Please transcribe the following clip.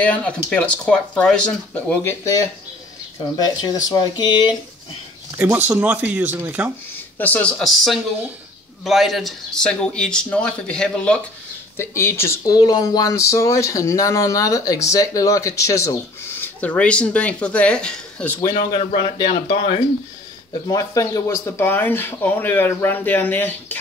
Down. I can feel it's quite frozen, but we'll get there. Coming back through this way again. And what's the knife you're using there, Carl? This is a single bladed, single edged knife. If you have a look, the edge is all on one side and none on the other, exactly like a chisel. The reason being for that is when I'm going to run it down a bone, if my finger was the bone, I want to be able to run down there,